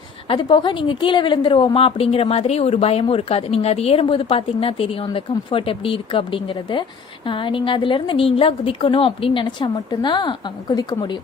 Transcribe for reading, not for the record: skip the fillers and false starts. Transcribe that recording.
அது போக நீங்கள் கீழே விழுந்துருவோமா அப்படிங்கிற மாதிரி ஒரு பயமும் இருக்காது. நீங்கள் அது ஏறும்போது பார்த்தீங்கன்னா தெரியும் அந்த கம்ஃபர்ட் எப்படி இருக்குது அப்படிங்கிறது. நீங்கள் அதுலேருந்து நீங்களாக குதிக்கணும் அப்படின்னு நினச்சா மட்டும்தான் குதிக்க முடியும்.